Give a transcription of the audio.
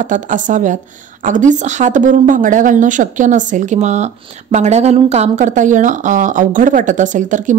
हातात असाव्यात. अगदीच हात भरून बांगड्या घालणं शक्य नसेल किंवा बांगड्या घालून काम करता येणं अवघड वाटत असेल तर.